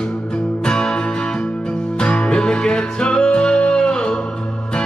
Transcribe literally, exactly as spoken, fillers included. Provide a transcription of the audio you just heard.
In the ghetto.